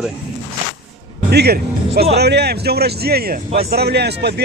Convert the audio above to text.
Игорь, поздравляем с днем рождения! Поздравляем с победой!